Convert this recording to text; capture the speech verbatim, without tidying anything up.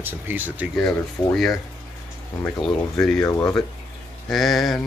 And piece it together for you. I'll make a little video of it. And